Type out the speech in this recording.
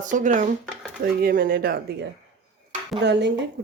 100 ग्राम, तो ये मैंने डाल दिया। डालेंगे।